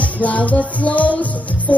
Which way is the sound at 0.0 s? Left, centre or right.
Left.